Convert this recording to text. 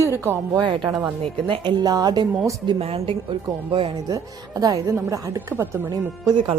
ഒരു കോംബോ ആയിട്ടാണ് വന്നേക്കുന്നത്. എല്ലാവരുടെയും മോസ്റ്റ് ഡിമാൻഡിങ് ഒരു കോംബോയാണിത്. അതായത് നമ്മുടെ അടുക്ക് 10 മണി 30 കളർ.